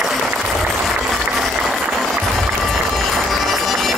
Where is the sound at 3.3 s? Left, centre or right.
Centre.